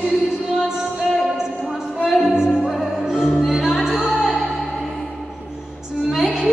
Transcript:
Choose what stays and what fades away. Then I do anything to make you.